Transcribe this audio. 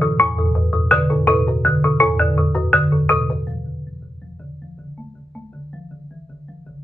(no speech)